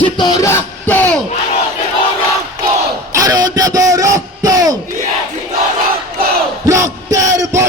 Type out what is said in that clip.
তো রক্ত, আরো দেব রক্ত, রক্তের।